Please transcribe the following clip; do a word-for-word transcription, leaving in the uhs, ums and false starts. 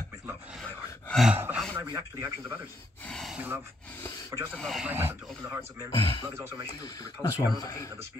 With love in my heart. But how will I react to the actions of others? With love. For just as love is my weapon to open the hearts of men, love is also my shield to repulse the That's one. arrows of hate and the spear.